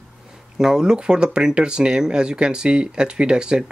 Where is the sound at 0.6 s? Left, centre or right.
Centre.